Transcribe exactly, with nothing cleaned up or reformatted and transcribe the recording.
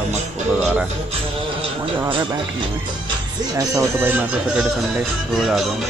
मस्त फोटो आ रहा है, मज़ा आ रहा है बैठने में। ऐसा हो तो भाई मैं तो सैटरडे संडे रोज़ आ जाऊँ।